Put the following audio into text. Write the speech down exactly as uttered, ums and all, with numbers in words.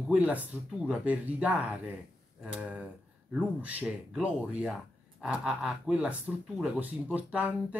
Quella struttura per ridare eh, luce, gloria a, a, a quella struttura così importante.